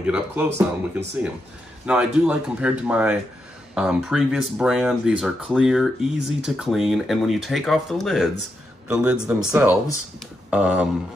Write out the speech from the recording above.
Get up close on them, we can see them. Now I do like, compared to my previous brand, these are clear, easy to clean, and when you take off the lids themselves